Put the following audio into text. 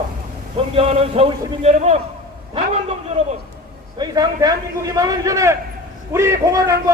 존경하는 서울시민 여러분, 당원 동지 여러분, 더 이상 대한민국이 망하기 전에 우리 공화당과